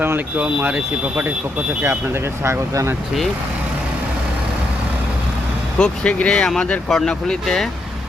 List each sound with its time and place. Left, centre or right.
0.7 s speech: right
2.4 s speech: right
5.8 s speech: centre
6.8 s speech: centre